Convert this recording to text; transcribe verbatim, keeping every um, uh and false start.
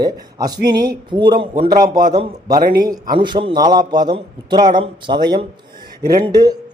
அஸ்வினி பூரம் ஒன்றாம் பாதம், பரணி அனுஷம் நாலாம் பாதம், உத்திராடம் சதயம் இரண்டு.